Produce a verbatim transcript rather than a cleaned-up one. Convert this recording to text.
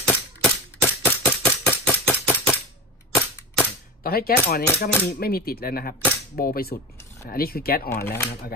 ต่อให้แก๊สอ่อนยังไงก็ไม่มีไม่มีติดแล้วนะครับโบไปสุดอันนี้คือแก๊สอ่อนแล้วนะครับ